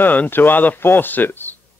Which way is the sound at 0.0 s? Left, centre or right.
Left.